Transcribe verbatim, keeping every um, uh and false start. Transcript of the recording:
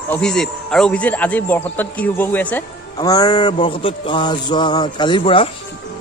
অভিজিত। আৰু অভিজিত, আজি বৰসত্ৰত কি হ'ব গৈ আছে? আমাৰ বৰসত্ৰত যোৱা কালিৰ পৰা।